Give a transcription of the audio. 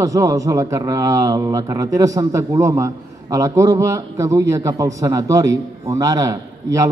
Besòs, a la carretera Santa Coloma, a la corba que duia cap al sanatori, on ara hi ha